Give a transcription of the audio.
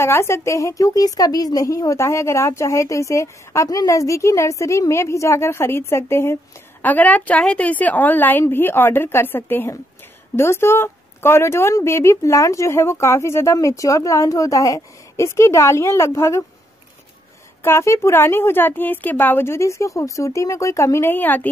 लगा सकते हैं, क्योंकि इसका बीज नहीं होता है। अगर आप चाहे तो इसे अपने नज़दीकी नर्सरी में भी जाकर खरीद सकते हैं। अगर आप चाहे तो इसे ऑनलाइन भी ऑर्डर कर सकते हैं। दोस्तों, कोरोटोन बेबी प्लांट जो है वो काफ़ी ज़्यादा मेच्योर प्लांट होता है। इसकी डालियां लगभग काफ़ी पुरानी हो जाती हैं, इसके बावजूद इसकी खूबसूरती में कोई कमी नहीं आती।